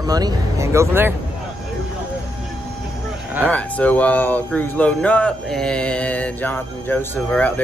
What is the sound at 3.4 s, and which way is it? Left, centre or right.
Speech, centre.